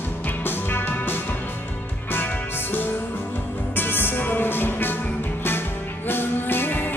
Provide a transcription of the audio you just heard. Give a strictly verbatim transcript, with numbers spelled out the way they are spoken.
Soon to settle.